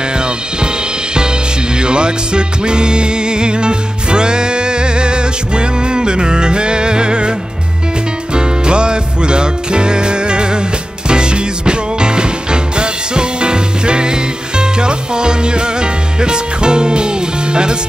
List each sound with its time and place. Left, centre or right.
1.8 s music: right
8.4 s music: right